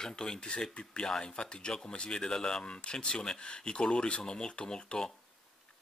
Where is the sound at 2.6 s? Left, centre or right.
Left.